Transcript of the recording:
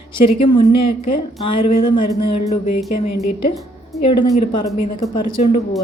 ശരിക്കും മുന്നെയൊക്കെ ആയുർവേദ മരുന്നുകളിൽ ഉപയോഗിക്കാൻ വേണ്ടിയിട്ട് എവിടെന്നെങ്കിലും പറമ്പിൽ നിന്നൊക്കെ പറിച്ചുകൊണ്ട് പോകും.